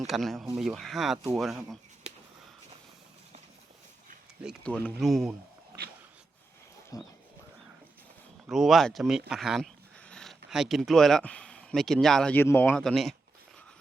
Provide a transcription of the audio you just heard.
กันนะครับผมมีอยู่ห้าตัวนะครับ และอีกตัวหนึ่งนู่น รู้ว่าจะมีอาหาร ให้กินกล้วยแล้ว ไม่กินหญ้าแล้วยืนมองแล้วตอนนี้